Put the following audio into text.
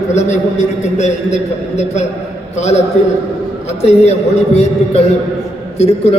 புலமை கொண்டிருக்கின்ற இந்த காலத்தில் அத்தகைய மொழிபெயர்ப்புகள் திருக்குறள்.